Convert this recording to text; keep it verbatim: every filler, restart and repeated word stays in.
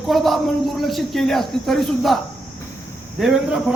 किरकोळ बाब म्हणून दुर्लक्षित केली असती तरी सुद्धा देवेंद्र.